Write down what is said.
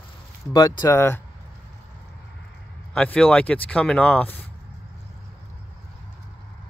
But I feel like it's coming off.